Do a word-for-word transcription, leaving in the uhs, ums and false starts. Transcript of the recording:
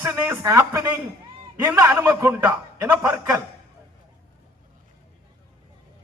Is happening in Hanumakonda, in a Parkal.